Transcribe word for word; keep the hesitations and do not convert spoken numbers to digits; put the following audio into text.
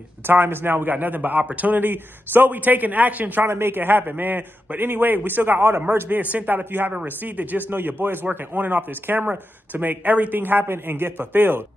The time is now. We got nothing but opportunity. So we taking action, trying to make it happen, man. But anyway, we still got all the merch being sent out. If you haven't received it, just know your boy is working on and off this camera to make everything happen and get fulfilled.